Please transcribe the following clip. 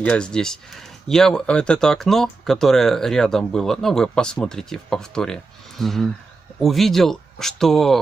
Я здесь. Я вот это окно, которое рядом было, ну, вы посмотрите в повторе, увидел, что